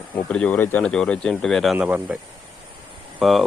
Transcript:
മൂപ്പര് ചോറ് വെച്ചാണ്, ചോറ് വെച്ചിട്ട് വരാമെന്നാണ് പറഞ്ഞത്. അപ്പോൾ.